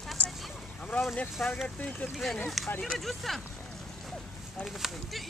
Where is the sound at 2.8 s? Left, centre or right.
Centre.